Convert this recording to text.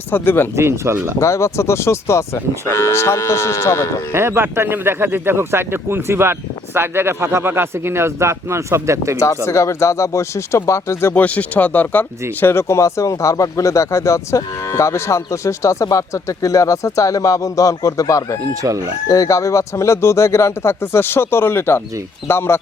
দিবেন? জি ইনশাল্লাহ। গাই বাচ্চা তো সুস্থ আছে? ইনশাল্লাহ। শান্ত শিষ্ট হবে তো? হ্যাঁ, বাটটা নিয়ে দেখা দিচ্ছে, দেখো সাইডে কুঞ্চি বাট, চার জায়গায় ফাঁকা ফাঁকা আছে কিনা, দাঁত মান সব দেখতে হবে। জার্সি গাভীর যা যা বৈশিষ্ট্য, বাটের যে বৈশিষ্ট্য হওয়া দরকার সেরকম আছে এবং ধারবাটগুলো দেখাই দেওয়া হচ্ছে। গাভী শান্তশিষ্ট আছে, বাচ্চাটা ক্লিয়ার আছে, চাইলে মা বোন দহন করতে পারবে। ইনশাল্লাহ। এই গাভী বাচ্চা মিলে দুধের গ্যারান্টি থাকতেছে 17 লিটার। জি। দাম।